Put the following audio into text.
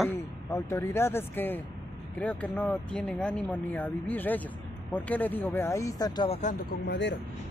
Hay autoridades que creo que no tienen ánimo ni a vivir ellos. ¿Por qué le digo? Ve, ahí están trabajando con madera.